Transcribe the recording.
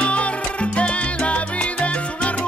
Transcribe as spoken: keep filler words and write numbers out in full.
Que la vida es una